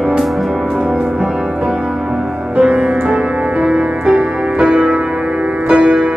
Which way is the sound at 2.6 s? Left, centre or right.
Right.